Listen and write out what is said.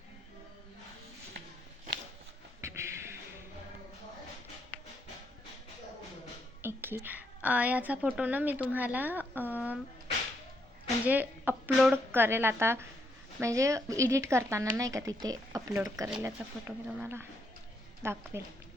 एक याचा फोटो ना मी तुम्हाला म्हणजे अपलोड करेल आता, म्हणजे एडिट करताना नाही का तिथे अपलोड करेल याचा फोटो मी तुम्हाला दाखवेल.